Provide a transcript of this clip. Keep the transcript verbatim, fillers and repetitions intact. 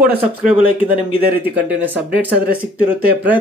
ಕೂಡ subscribe like ಇಂದ ನಿಮ್ಗೆ ಇದೇ ರೀತಿ ಕಂಟಿನ್ಯೂಸ್ ಅಪ್ಡೇಟ್ಸ್ ಆದ್ರೆ ಸಿಗ್ತಿರುತ್ತೆ.